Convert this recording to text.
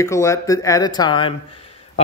Vehicle at a time.